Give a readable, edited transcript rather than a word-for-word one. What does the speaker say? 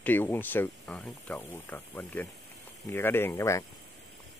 Trị quân sự ở chỗ bên kia kia có đèn các bạn.